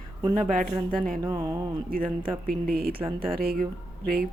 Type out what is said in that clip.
ఉన్న బ్యాటర్ అంతా నేను ఇదంతా పిండి ఇట్లంతా రేగి.